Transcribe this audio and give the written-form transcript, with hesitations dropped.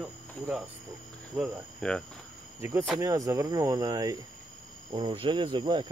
Urasto. Gledaj. Ja. Gdje god sam ja zavrnuo ono željezo, gledaj.